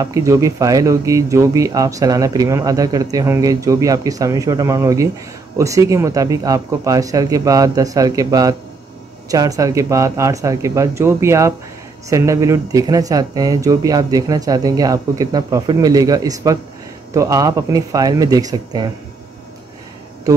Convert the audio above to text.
आपकी जो भी फ़ाइल होगी, जो भी आप सालाना प्रीमियम अदा करते होंगे, जो भी आपकी सम इंश्योर्ड अमाउंट होगी, उसी के मुताबिक आपको 5 साल के बाद, 10 साल के बाद, 4 साल के बाद, 8 साल के बाद, जो भी आप सरेंडर वैल्यू देखना चाहते हैं, जो भी आप देखना चाहते हैं कि आपको कितना प्रॉफिट मिलेगा इस वक्त, तो आप अपनी फ़ाइल में देख सकते हैं। तो।